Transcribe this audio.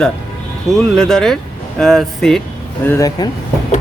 ফুল লেদারের সিট, এই যে দেখেন।